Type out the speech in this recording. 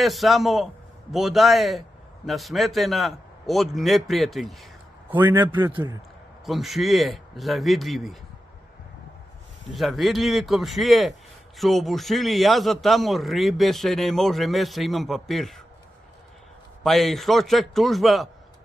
Samo voda je nasmetena od neprijatelji. Koji neprijatelji? Komšije, zavidljivi. Zavidljivi komšije su obušili jaza tamo, ribe se ne može mesa, imam papir. Pa je išlo čak tužba.